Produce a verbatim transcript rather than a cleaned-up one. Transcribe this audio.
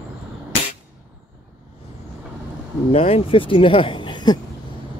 nine fifty-nine.